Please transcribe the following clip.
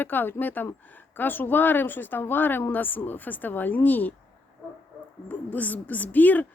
Кажуть, ми там кашу варимо, щось там варимо, у нас фестиваль. Ні. Збір.